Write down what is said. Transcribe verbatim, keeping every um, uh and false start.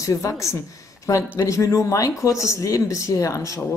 Wir wachsen. Ich meine, wenn ich mir nur mein kurzes Leben bis hierher anschaue,